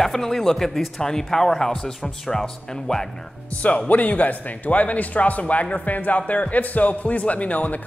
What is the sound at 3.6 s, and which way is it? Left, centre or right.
Speech, left.